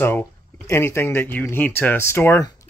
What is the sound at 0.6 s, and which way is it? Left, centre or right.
Speech, left.